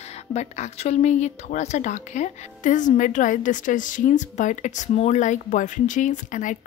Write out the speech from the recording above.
But actual में ये थोड़ा सा dark है। This is mid rise distressed jeans, but it's more like boyfriend jeans and I